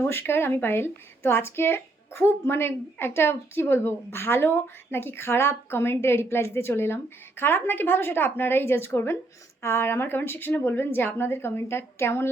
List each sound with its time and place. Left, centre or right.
0.0 s speech: left